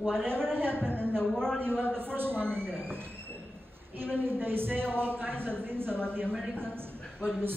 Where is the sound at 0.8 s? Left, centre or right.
Centre.